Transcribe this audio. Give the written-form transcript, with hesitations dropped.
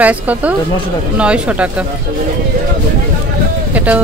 Price কত? 900 টাকা। এটা।